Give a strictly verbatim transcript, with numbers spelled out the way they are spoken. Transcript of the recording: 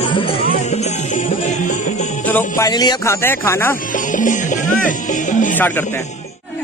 चलो फाइनली अब खाते हैं खाना, स्टार्ट करते हैं।